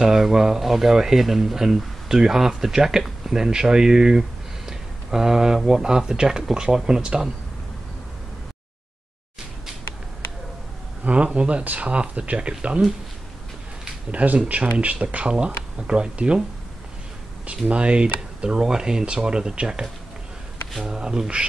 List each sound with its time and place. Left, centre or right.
0.0 s speech: centre
11.1 s speech: right
14.1 s speech: right
17.6 s speech: right